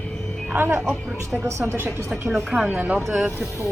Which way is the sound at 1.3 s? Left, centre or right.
Right.